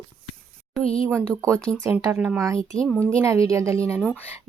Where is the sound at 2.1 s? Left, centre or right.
Right.